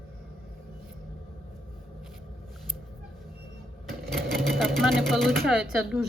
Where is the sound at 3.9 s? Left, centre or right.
Centre.